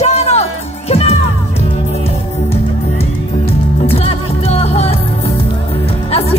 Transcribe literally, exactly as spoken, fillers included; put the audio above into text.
Come on! Traktor.